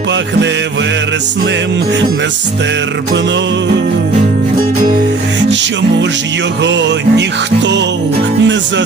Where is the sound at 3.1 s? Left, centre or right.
Right.